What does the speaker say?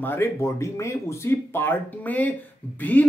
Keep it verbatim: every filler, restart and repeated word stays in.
हमारे बॉडी में उसी पार्ट में भी।